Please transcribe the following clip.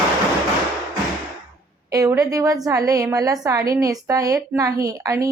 एवढे दिवस झाले मला साडी नेसता येत नाही आणि.